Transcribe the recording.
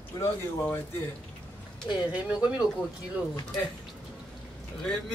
Kuloke wawa te. Eh, Remi okomi lokokilo. Remi.